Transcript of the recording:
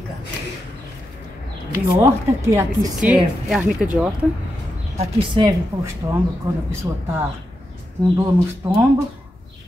De horta, que aqui serve. É arnica de horta. Aqui serve para os tombos, quando a pessoa está com dor nos tombos.